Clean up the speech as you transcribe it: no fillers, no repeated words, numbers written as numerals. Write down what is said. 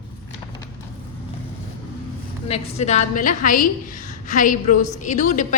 Next ಇದಾದಮೇಲೆ eyebrows. ಇದು.